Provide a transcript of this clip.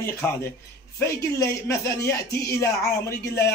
هذا. فيقول له مثلا يأتي إلى عامر يقول له.